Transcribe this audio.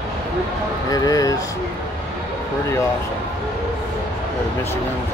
It is pretty awesome. Go to Michigan.